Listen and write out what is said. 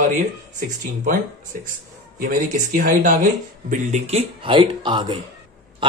आ रही है 16.6। ये मेरी किसकी हाइट आ गई, बिल्डिंग की हाइट आ गई।